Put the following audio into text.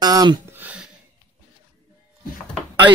I